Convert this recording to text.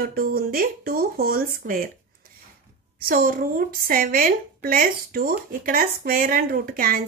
2 ఉంది, 2 whole square. So root 7 plus 2, ఇక్కడ square and root cancel.